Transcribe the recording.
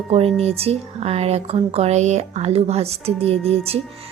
করে নিয়েছি। আর এখন কড়াইয়ে আলু ভাজতে দিয়ে দিয়েছি।